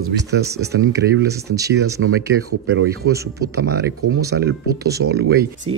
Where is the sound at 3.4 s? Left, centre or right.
Right.